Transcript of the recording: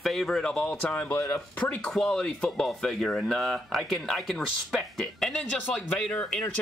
Favorite of all time, but a pretty quality football figure, and I can respect it. And then just like Vader,